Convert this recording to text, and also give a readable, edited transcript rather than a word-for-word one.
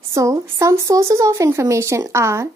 So, some sources of information are